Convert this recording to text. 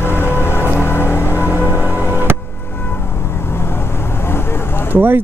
तो गाइस।